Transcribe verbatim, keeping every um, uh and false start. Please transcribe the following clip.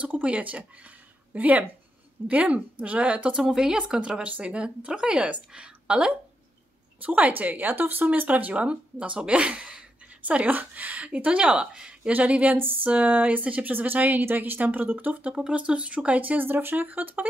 Co kupujecie. Wiem, wiem, że to, co mówię, jest kontrowersyjne. Trochę jest, ale słuchajcie, ja to w sumie sprawdziłam na sobie. Serio. I to działa. Jeżeli więc e, jesteście przyzwyczajeni do jakichś tam produktów, to po prostu szukajcie zdrowszych odpowiedników.